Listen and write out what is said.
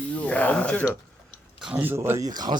야, 저 강서봐 이 강.